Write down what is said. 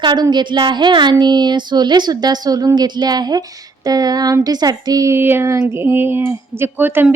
काढून घेतला आहे आणि सोलेसुद्धा सोलून घेतले आहे. तर आमटीसाठी जे कोथिंबीर.